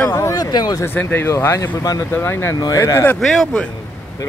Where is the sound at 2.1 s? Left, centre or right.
Left.